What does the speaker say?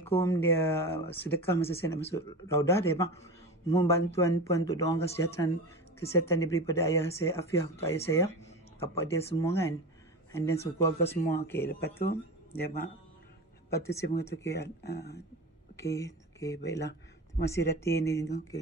Dia sedekah masa saya nak masuk Raudah, dia bang, mohon bantuan puan untuk doakan kesihatan diberi pada ayah saya, afiah untuk ayah saya, bapa dia semua kan. And then semua keluarga semua. Okey, lepas tu dia bang, lepas tu saya mengata okey, okey, baiklah. Terima kasih Datin ni. Okey.